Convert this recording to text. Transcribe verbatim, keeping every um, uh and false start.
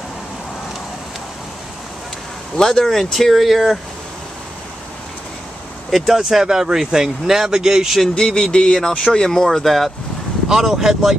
Leather interior. It does have everything. Navigation, D V D, and I'll show you more of that. Auto headlight.